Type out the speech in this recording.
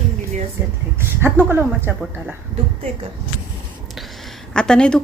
गेली असेल. हात नको लावू माझ्या बोटाला. दुखते का? आता नाही दुख.